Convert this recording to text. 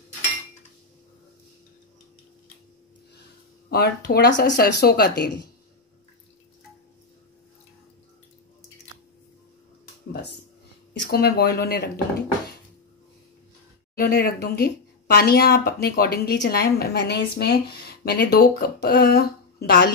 और थोड़ा सा सरसों का तेल। बस इसको मैं बॉईल होने रख दूंगी। पानी आप अपने अकॉर्डिंगली चलाएं। मैंने 2 कप दाल।